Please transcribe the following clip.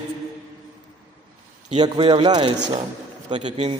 Як виявляється, так як він